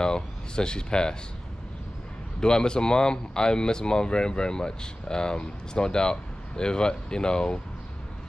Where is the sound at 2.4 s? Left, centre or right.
Centre.